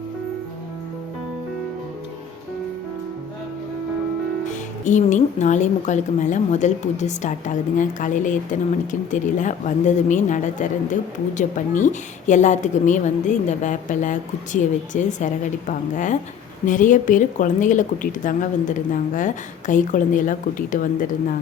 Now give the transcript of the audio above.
Evening 4:45க்கு மேலே முதல் பூஜை ஸ்டார்ட் ஆகுதுங்க. காலையில் எத்தனை மணிக்குன்னு தெரியல. வந்ததுமே நட திறந்து பூஜை பண்ணி எல்லாத்துக்குமே வந்து இந்த வேப்பலை குச்சியை வச்சு சிறகடிப்பாங்க. நிறைய பேர் குழந்தைகளை கூட்டிகிட்டு தாங்க வந்திருந்தாங்க. கை குழந்தையெல்லாம் கூட்டிகிட்டு வந்திருந்தாங்க.